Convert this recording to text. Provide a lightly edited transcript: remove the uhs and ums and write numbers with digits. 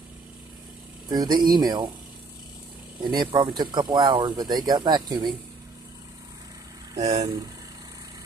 through the email, and it probably took a couple hours, but they got back to me. And